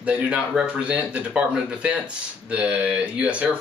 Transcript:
They do not represent the Department of Defense, the U.S. Air